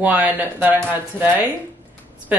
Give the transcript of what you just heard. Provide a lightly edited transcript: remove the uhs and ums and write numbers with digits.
One that I had today. It's been